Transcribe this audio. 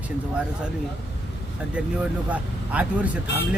इलेक्शनचं वारं चालू आहे. सध्या निवडणुका 8 वर्ष थांबल्या.